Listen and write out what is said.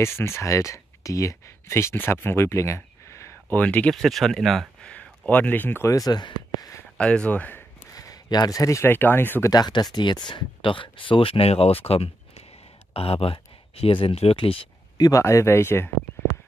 Meistens halt die Fichtenzapfenrüblinge. Und die gibt es jetzt schon in einer ordentlichen Größe. Also, ja, das hätte ich vielleicht gar nicht so gedacht, dass die jetzt doch so schnell rauskommen. Aber hier sind wirklich überall welche.